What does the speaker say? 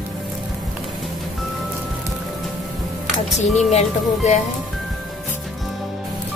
अब चीनी मेल्ट हो गया है।